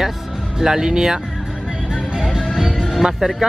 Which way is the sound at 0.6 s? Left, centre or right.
Centre.